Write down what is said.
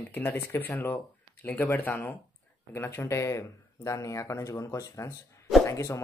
కింద డిస్క్రిప్షన్లో లింక్ పెడతాను, మీకు నచ్చుంటే దాన్ని అక్కడ నుంచి కొనుక్కోవచ్చు friends. Thank you so much.